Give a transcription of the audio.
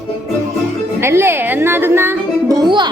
അല്ലേ? എന്നാ അതെന്നാ ബൂവാ.